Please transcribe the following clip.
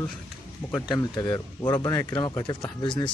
ممكن تعمل تجارب وربنا يكرمك وهتفتح business.